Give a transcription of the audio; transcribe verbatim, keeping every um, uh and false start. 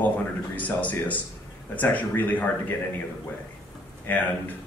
twelve hundred degrees Celsius. That's actually really hard to get any other way. And